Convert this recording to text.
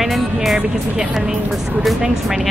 In here because we can't find any of the scooter things for my